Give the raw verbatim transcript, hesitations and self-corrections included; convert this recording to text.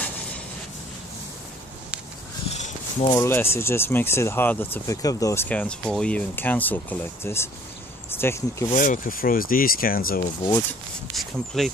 More or less, it just makes it harder to pick up those cans for even council collectors. It's technically whoever throws these cans overboard, it's completely